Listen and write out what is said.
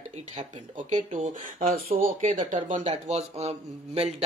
It happened. Okay, to so okay, the turban that was melt.